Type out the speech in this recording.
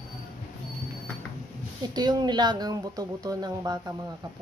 Ito yung nilagang buto-buto ng baka, mga kapuso.